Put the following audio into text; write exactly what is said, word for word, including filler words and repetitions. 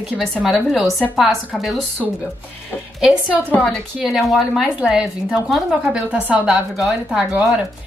Aqui vai ser maravilhoso. Você passa, o cabelo suga. Esse outro óleo aqui, ele é um óleo mais leve. Então, quando meu cabelo tá saudável, igual ele tá agora,